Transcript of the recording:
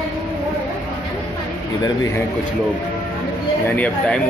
इधर भी हैं कुछ लोग, यानी अब टाइम।